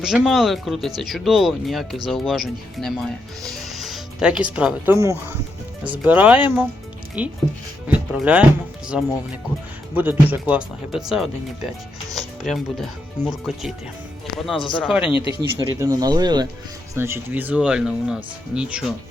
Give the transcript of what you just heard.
Вжимали, крутиться чудово, ніяких зауважень немає. Такі справи. Тому збираємо і відправляємо замовнику. Буде дуже класно ГБЦ 1.5. Прям буде муркотіти. Клапана засахарені, технічну рідину налили. Значить, візуально у нас нічого.